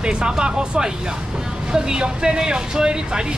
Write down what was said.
第300块帅鱼啦，转去用煎的用吹，你在你。